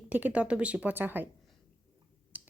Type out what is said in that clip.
থেকে তত বেশি পচা হয়।